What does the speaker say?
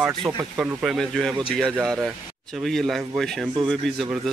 855 रुपये में जो है वो दिया जा रहा है। अच्छा भाई, ये life boy shampoo में भी ज़बरदस्त।